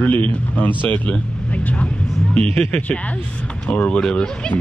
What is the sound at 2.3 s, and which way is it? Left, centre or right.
Speech, left.